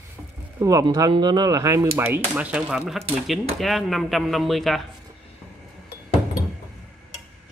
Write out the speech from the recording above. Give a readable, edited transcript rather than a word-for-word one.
Cái vòng thân của nó là 27, mã sản phẩm là H19, giá 550k.